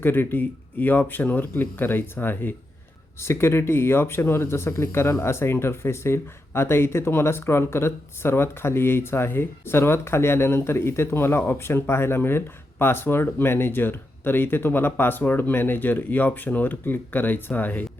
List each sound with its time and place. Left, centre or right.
0.0 s speech: left